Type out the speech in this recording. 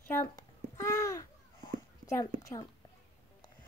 Jump. Ah. Jump, jump.